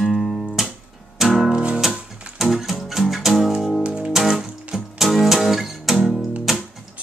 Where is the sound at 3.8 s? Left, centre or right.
Centre.